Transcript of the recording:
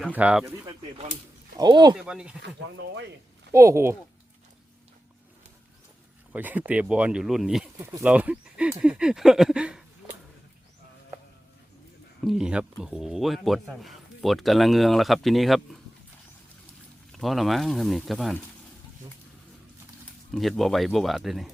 ครับ เดี๋ยวพี่ไปเตะบอล โอ้ เตะบอลอีก วังน้อย โอ้โหเขายังเตะบอลอยู่รุ่นนี้ เรา นี่ครับ โอ้โหปลดกันละเงืองแล้วครับทีนี้ครับพอละมั้งครับนี่เจ้าบ้านเห็ดบ่ไหวบ่บาดเลยนี่